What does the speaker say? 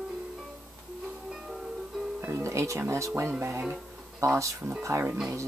Or the HMS Windbag, boss from the Pirate Mazes.